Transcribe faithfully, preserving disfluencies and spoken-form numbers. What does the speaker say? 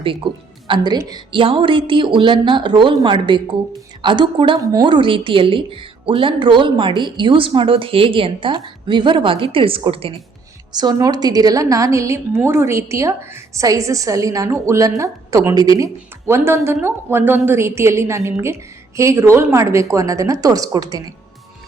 ಬೇಕು ಅಂದರೆ ಯಾವ ರೀತಿ ಉಲನ್ನು ರೋಲ್ ಮಾಡಬೇಕು, ಅದು ಕೂಡ ಮೂರು ರೀತಿಯಲ್ಲಿ ಉಲನ್ ರೋಲ್ ಮಾಡಿ ಯೂಸ್ ಮಾಡೋದು ಹೇಗೆ ಅಂತ ವಿವರವಾಗಿ ತಿಳಿಸ್ಕೊಡ್ತೀನಿ. ಸೊ ನೋಡ್ತಿದ್ದೀರಲ್ಲ, ನಾನಿಲ್ಲಿ ಮೂರು ರೀತಿಯ ಸೈಜಸ್ಸಲ್ಲಿ ನಾನು ಉಲನ್ನು ತೊಗೊಂಡಿದ್ದೀನಿ. ಒಂದೊಂದನ್ನು ಒಂದೊಂದು ರೀತಿಯಲ್ಲಿ ನಾನು ನಿಮಗೆ ಹೇಗೆ ರೋಲ್ ಮಾಡಬೇಕು ಅನ್ನೋದನ್ನು ತೋರಿಸ್ಕೊಡ್ತೀನಿ.